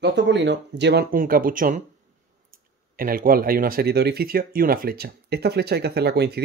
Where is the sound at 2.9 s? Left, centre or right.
Right.